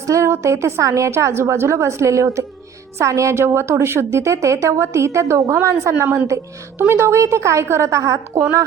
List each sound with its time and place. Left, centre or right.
0.1 s a woman's voice: right
5.9 s a woman's voice: right